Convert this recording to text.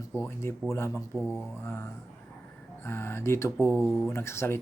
Po, hindi po lamang po dito po nagsasalita.